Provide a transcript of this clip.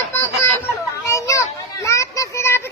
Pangako sa inyo, lahat na sinabi.